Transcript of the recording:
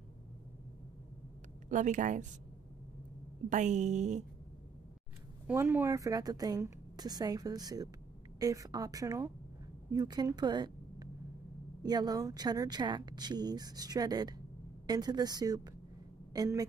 Love you guys. Bye. One more I forgot the thing to say for the soup. If optional, you can put yellow cheddar jack cheese shredded into the soup and mix.